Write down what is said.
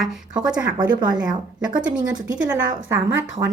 เขาก็จะหักไว้เรียบร้อยแล้ว แล้วก็จะมีเงินสุทธิที่เราสามารถถอน